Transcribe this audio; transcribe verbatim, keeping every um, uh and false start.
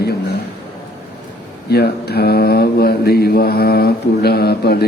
โยมนะ ยะถาวาริวหาปุราปริ